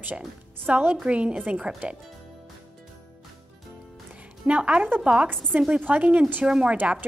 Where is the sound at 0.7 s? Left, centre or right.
Right.